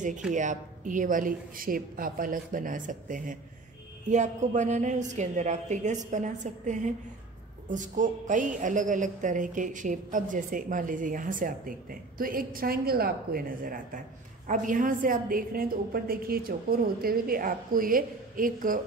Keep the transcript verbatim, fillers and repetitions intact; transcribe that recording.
देखिए आप ये वाली शेप आप अलग बना सकते हैं। ये आपको बनाना है, उसके अंदर आप फिगर्स बना सकते हैं, उसको कई अलग अलग तरह के शेप। अब जैसे मान लीजिए यहाँ से आप देखते हैं तो एक ट्रायंगल आपको ये नज़र आता है। अब यहाँ से आप देख रहे हैं तो ऊपर देखिए चौकोर होते हुए भी आपको ये एक।